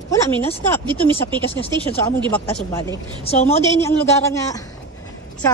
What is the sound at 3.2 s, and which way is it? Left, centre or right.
Speech, left.